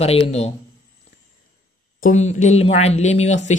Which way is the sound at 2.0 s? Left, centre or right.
Left.